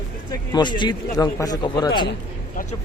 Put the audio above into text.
মসজিদ এবং পাশে কবর আছে।